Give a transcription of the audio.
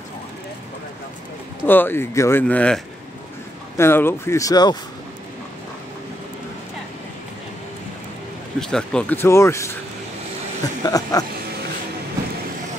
Well, you can go in there and have a look for yourself. Just act like a tourist.